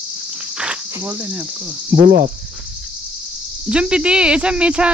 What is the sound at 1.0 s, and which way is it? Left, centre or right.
Speech, right.